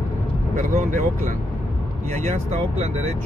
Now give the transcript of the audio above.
Perdón, de Oakland. Y allá está Oakland derecho.